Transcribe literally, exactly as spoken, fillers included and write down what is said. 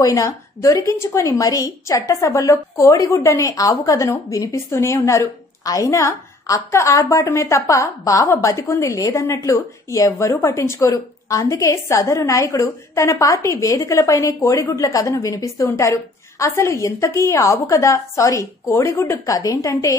పోయినా దొరికించుకొని మరీ చట్టసభల్లో కోడిగుడ్డనే ఆవు కథను వినిపిస్తూనే ఉన్నారు. అయినా అక్క ఆర్భాటమే తప్ప బావ బతికుంది లేదన్నట్లు ఎవ్వరూ పట్టించుకోరు. అందుకే సదరు నాయకుడు తన పార్టీ వేదికలపైనే కోడిగుడ్ల కథను వినిపిస్తూ ఉంటారు. అసలు ఇంతకీ ఆవు కథ, సారీ కోడిగుడ్డు కథేంటంటే.